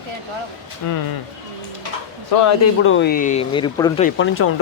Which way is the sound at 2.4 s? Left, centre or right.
Left.